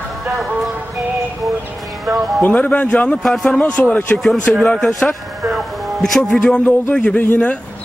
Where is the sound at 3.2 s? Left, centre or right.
Centre.